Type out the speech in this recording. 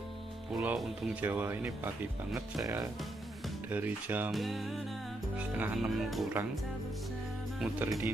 Pulau Untung Jawa. Ini pagi banget, saya dari jam 5.30 kurang muter ini.